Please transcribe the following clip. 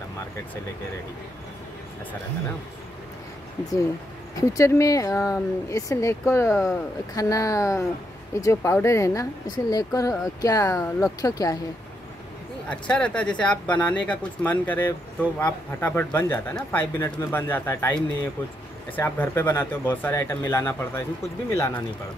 Market से लेके ready ऐसा रहता है ना। जी, फ्यूचर में इसे लेकर खाना, ये जो पाउडर है ना, इसे लेकर क्या लक्ष्य क्या है? नहीं, अच्छा रहता है। जैसे आप बनाने का कुछ मन करे तो आप फटाफट बन जाता है ना, 5 मिनट में बन जाता है, टाइम नहीं है कुछ। ऐसे आप घर पे बनाते हो, बहुत सारे आइटम मिलाना पड़ता है, इसमें कुछ भी मिलाना नहीं पड़ता।